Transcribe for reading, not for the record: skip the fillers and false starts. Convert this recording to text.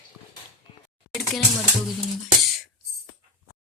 ಅಡಿಕೆನೆ ಮರ್ತೋಗಿದ್ದೀನಿ guys.